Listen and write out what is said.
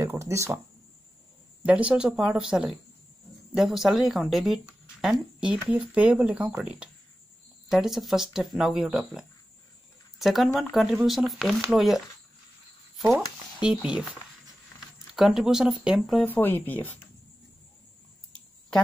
Account, this one. That is also part of salary. Therefore, salary account debit and EPF payable account credit. That is the first step now we have to apply. Second one, contribution of employer for EPF. Contribution of employer for EPF.